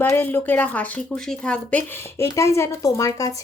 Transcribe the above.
পরিবারের লোকেরা হাসি খুশি থাকবে, এটাই যেন তোমার কাছে।